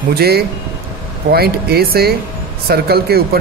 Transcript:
मुझे point A से circle के ऊपर।